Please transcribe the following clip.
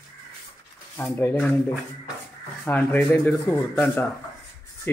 ആൻഡ്രയിൽ എങ്ങനെയുണ്ട്? ആൻഡ്രയിൽ എന്റെ ഒരു സുഹൃത്താണ് കേട്ടോ.